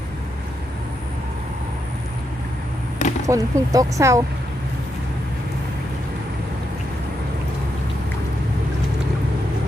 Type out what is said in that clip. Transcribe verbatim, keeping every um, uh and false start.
ฝนเพิ่งตกเช้า